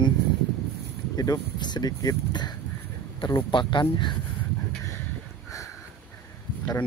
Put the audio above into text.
Hidup sedikit terlupakan karena.